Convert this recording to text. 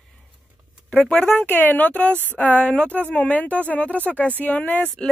Recuerdan que en otros momentos, en otras ocasiones,